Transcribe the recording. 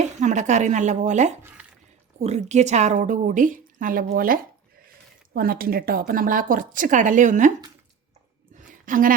നമ്മുടെ കറി നല്ലപോലെ കുറുകിയ ചാറോടുകൂടി നല്ലപോലെ വന്നിട്ടുണ്ട് കേട്ടോ. അപ്പോൾ നമ്മൾ ആ കുറച്ച് കടലയൊന്ന് അങ്ങനെ.